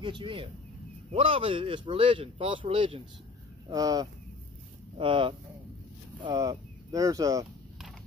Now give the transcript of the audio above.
Get you in. One of it is religion, false religions. There's a